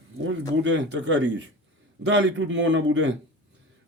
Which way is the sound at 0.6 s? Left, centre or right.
Right.